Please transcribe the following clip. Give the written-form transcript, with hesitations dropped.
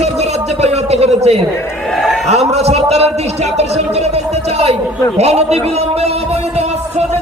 রাজ্যে পরিণত করেছে। আমরা সরকারের দৃষ্টি আকর্ষণ করে বলতে চাই, অনতিবিলম্বে অবৈধ অস্ত্র।